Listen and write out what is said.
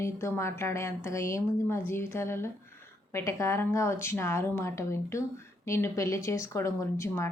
నీతో మాట్లాడే అంతగా ఏముంది మా జీవితాలలో? వెటకారంగా వచ్చిన ఆరు మాట వింటూ నిన్ను పెళ్లి చేసుకోవడం గురించి.